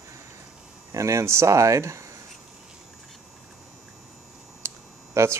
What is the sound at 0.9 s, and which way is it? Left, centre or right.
Speech, right.